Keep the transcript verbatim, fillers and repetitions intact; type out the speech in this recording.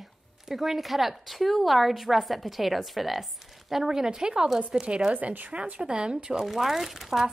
You're going to cut up two large russet potatoes for this. Then we're gonna take all those potatoes and transfer them to a large plastic